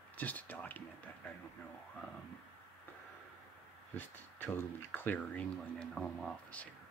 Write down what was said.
Just to document that, I don't know. Just to totally clear England in the home office here.